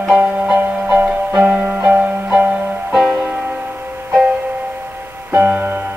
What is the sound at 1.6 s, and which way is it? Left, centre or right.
Music, right.